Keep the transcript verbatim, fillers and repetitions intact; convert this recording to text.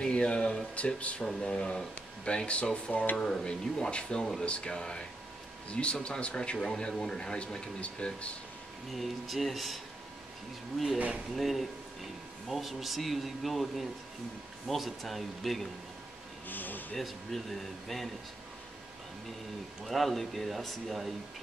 Any uh, tips from uh, Banks so far? I mean, you watch film of this guy. Do you sometimes scratch your own head wondering how he's making these picks? I mean, he's just, he's real athletic, and most receivers he go against, he, most of the time he's bigger than them. And, you know, that's really an advantage. I mean, when I look at it, I see how he